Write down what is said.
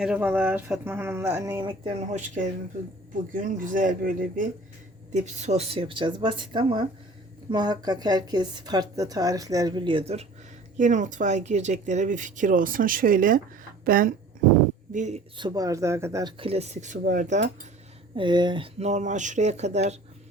Merhabalar, Fatma Hanım'la anne yemeklerine hoş geldiniz. Bugün güzel böyle bir dip sos yapacağız. Basit ama muhakkak herkes farklı tarifler biliyordur. Yeni mutfağa gireceklere bir fikir olsun. Şöyle ben bir su bardağı kadar klasik su bardağı, normal şuraya kadar.